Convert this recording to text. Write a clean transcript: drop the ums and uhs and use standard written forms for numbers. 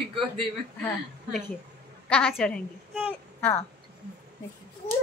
गोदी में। हाँ देखिए कहाँ चढ़ेंगे। हाँ देखिए।